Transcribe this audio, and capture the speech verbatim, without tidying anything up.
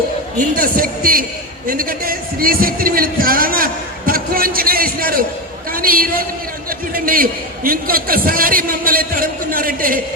ఇంత శక్తి, ఎందుకంటే స్త్రీ శక్తిని మీరు చాలా తక్కువ అంచనా వేసినారు. కానీ ఈ రోజు మీరు అందరూ చూడండి, ఇంకొకసారి మమ్మల్ని తరుముకున్నారంటే.